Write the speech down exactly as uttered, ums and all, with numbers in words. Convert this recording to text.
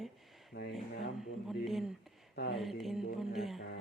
ในน้ำบนดิน ใต้ดินบนอากาศ